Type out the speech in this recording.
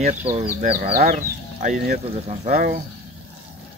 Nietos de Radar, hay nietos de Sansao.